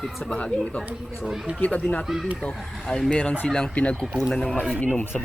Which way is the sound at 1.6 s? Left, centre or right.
Left.